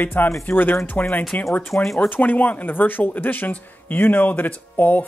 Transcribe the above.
Time. If you were there in 2019 or 20 or 21 in the virtual editions, you know that it's all